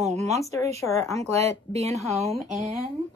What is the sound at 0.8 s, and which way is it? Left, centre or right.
Speech, centre.